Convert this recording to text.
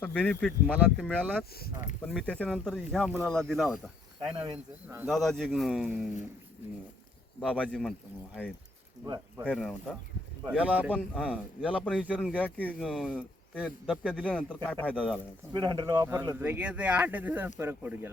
Benefit मला ते मिळालाच, पण मी त्याच्यानंतर ह्या मुलाला दिला होता. काय नाव आहे यांचं? दादाजी बाबाजी म्हणतो आहेत. बर बर खैरनार होता. याला पण विचारून घ्या की ते डबक्या दिल्यानंतर काय फायदा झाला. स्पीड 100 वापरलं तुम्ही? लगेच 8 दिवसात फरक पडून गेला.